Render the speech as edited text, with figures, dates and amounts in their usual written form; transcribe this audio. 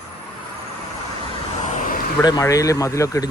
ഇവിടെ മഴയിൽ മതിലൊക്കെ ഇടിഞ്ഞ്.